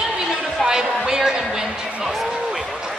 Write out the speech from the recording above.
And be notified where and when to vote.